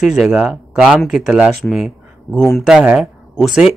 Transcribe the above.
जगह काम की तलाश में घूमता है उसे।